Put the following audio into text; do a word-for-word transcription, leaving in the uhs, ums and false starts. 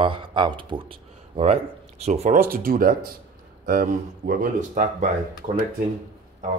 Output. All right, so for us to do that, um, we're going to start by connecting our